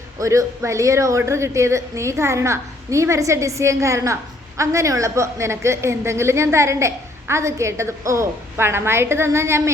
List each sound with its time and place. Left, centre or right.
0.2 s a woman's voice: right